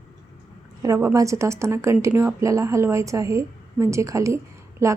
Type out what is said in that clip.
रवा भाजत असताना कंटिन्यू आपल्याला हलवायचा आहे, म्हणजे खाली.